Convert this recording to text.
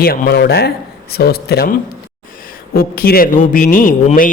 அம்மனோட சோஸ்திரம். உக்கிர ரூபிணி உமை.